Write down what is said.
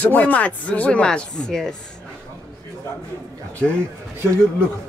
We match, we match, yes. Okay, here you look.